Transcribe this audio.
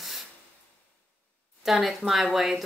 Done it my way.